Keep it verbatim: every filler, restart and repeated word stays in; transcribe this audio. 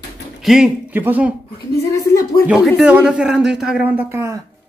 ¿Qué? ¿Qué pasó? ¿Por qué me cerraste la puerta? Yo que te van cerrando, yo estaba grabando acá.